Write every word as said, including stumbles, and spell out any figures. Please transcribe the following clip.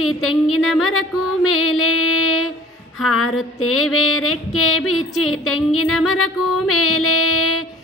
ತೆಂಗಿನ ಮರಕ್ಕೂ ಮೇಲೆ, ಹಾರುತ್ತೇವೆ ರೆಕ್ಕೆ ಬಿಚ್ಚಿ ತೆಂಗಿನ ಮರಕ್ಕೂ ಮೇಲೆ.